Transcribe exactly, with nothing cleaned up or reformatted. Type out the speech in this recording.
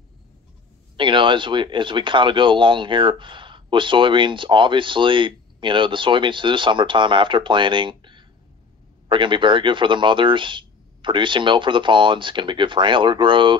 You know, as we as we kind of go along here with soybeans, obviously, you know, the soybeans through the summertime after planting are gonna be very good for their mothers, producing milk for the fawns, gonna be good for antler growth.